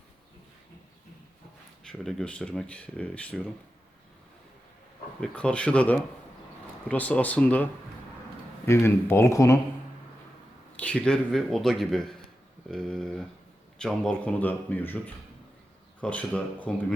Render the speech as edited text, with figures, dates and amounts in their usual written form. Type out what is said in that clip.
Şöyle göstermek istiyorum. Ve karşıda da burası aslında evin balkonu, kiler ve oda gibi cam balkonu da mevcut. Karşıda kombimiz.